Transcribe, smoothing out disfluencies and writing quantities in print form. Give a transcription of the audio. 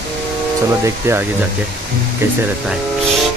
चलो देखते हैं आगे जाके कैसे रहता है।